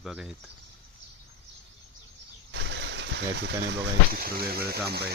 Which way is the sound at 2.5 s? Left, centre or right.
Right.